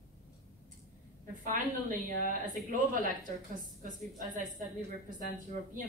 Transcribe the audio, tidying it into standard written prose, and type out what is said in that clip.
And finally, as a global actor, because as I said, we represent European